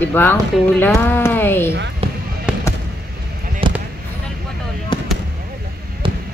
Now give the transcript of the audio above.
Diba ang kulay? Putol-putol.